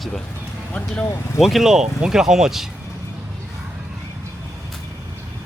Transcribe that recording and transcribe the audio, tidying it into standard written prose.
1 kilo. 1 kilo, 1 kilo how much?